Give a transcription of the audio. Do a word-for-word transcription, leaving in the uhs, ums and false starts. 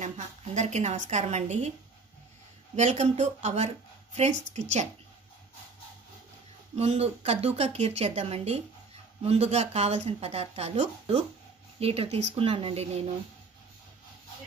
అందరికీ నమస్కారం అండి. Welcome to our friends kitchen. ముందు కద్దుకా కీర్ చేద్దామండి. ముందుగా కావాల్సిన పదార్థాలు లీటర్ తీసుకున్నానండి నేను.